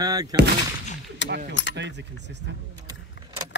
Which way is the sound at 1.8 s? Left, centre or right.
Right.